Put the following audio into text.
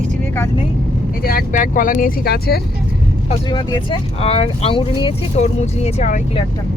মিষ্টি নিয়ে কাজ নেই। এই যে এক ব্যাগ কলা নিয়েছি গাছের, শাশুড়ি মা দিয়েছে, আর আঙুর নিয়েছি, তরমুজ নিয়েছি 2.5 কিলো একটা।